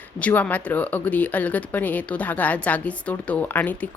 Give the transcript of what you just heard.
जीवा मात्र अगदी अलगदपणे तो धागा जागीच तोडतो आणि ती.